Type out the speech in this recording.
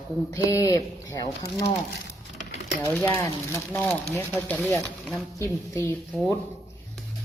กรุงเทพแถวข้างนอก แถวย่านนอกๆเนี่ยเขาจะเรียกน้ำจิ้มซีฟู้ด